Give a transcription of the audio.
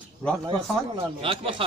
רק בחג? רק בחג.